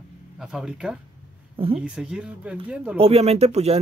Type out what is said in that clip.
fabricar y seguir vendiéndolo. Obviamente, pues ya.